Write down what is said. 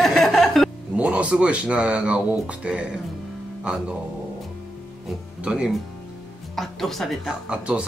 ものすごい品が多くて、本当に圧倒された。圧倒さ